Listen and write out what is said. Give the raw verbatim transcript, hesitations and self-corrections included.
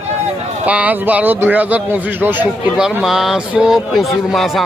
পাঁচ বারো দুই হাজার পঁচিশ রোজ শুক্রবার। মাছও প্রচুর মাছ।